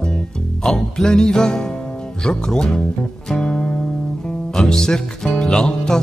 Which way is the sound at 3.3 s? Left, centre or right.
Centre.